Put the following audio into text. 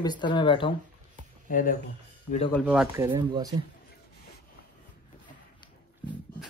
बिस्तर में बैठा हूँ, ये देखो वीडियो कॉल पे बात कर रहे हैं बुआ से।